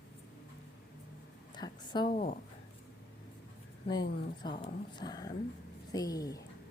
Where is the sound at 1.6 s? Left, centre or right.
Centre.